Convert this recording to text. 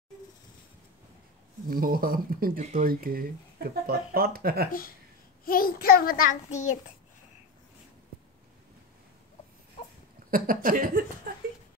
ងាប់កតុយគេកប៉តប៉ត។ ហេធ្វើម្ដងទៀត។